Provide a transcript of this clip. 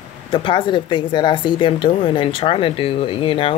The positive things that I see them doing and trying to do, you know.